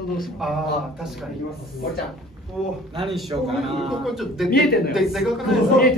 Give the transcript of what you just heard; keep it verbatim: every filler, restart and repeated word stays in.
ああ、確かに。森ちゃん。何しようかな。ここちょっとで見えてんのよ。ででかくないですか？見えて。